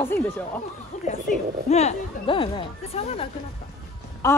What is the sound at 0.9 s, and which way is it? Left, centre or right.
A woman's voice, left.